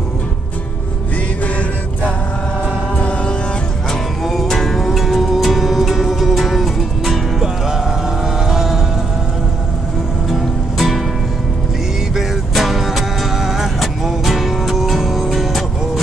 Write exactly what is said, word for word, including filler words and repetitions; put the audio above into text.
Libertad, amor, paz. Libertad, amor.